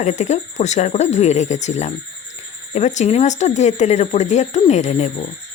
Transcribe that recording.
আগে থেকে পরিষ্কার করে ধুয়ে রেখেছিলাম। এবার চিংড়ি মাছটা দিয়ে তেলের ওপরে দিয়ে একটু নেড়ে নেব।